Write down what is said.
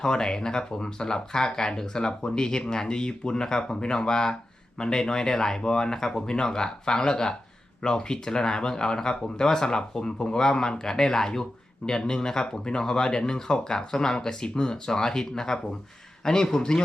ท่าใดนะครับผมสำหรับค่าการเดินสำหรับคนที่เฮ็ดงานอยู่ญี่ปุ่นนะครับผมพี่น้องว่ามันได้น้อยได้หลายบ่นะครับผมพี่น้องก็ฟังแล้วก็ลองพิจารณาเบิ่งเอานะครับผมแต่ว่าสำหรับผมผมก็ว่ามันก็ได้หลายอยู่เดือนหนึงนะครับผมพี่น้องเพราะว่าเดือนหนึงเข้ากะสำหรับมันก็10มื้อ2อาทิตย์นะครับผมอันนี้ผมสิยก